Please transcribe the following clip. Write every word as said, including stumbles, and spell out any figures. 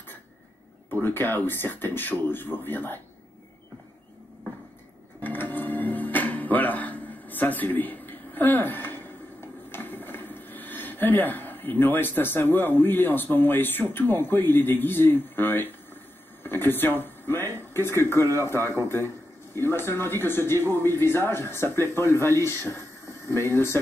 Pour le cas où certaines choses vous reviendraient. Voilà, ça c'est lui. Ah. Eh bien, il nous reste à savoir où il est en ce moment et surtout en quoi il est déguisé. Oui. Christian, Mais qu'est-ce que Kohler t'a raconté? Il m'a seulement dit que ce Diego aux mille visages s'appelait Paul Valich. Mais il ne savait